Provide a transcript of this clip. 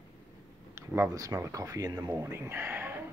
Love the smell of coffee in the morning.